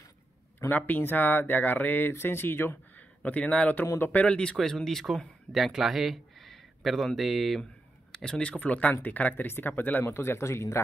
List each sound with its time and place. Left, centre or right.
0.7 s speech: left
2.1 s speech: left
3.3 s speech: left
4.6 s speech: centre
8.1 s speech: centre
8.5 s speech: left
10.0 s a man's voice: left